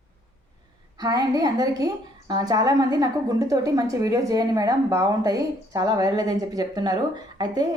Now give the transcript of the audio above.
Hi అండి అందరికీ. చాలామంది నాకు గుండుతోటి మంచి వీడియోస్ చేయండి మేడం, బాగుంటాయి, చాలా వైరల్ అవుతాయని చెప్పి చెప్తున్నారు. అయితే.